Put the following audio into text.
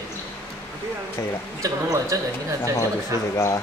可以了。这个弄了，这个你看。然后就是这个。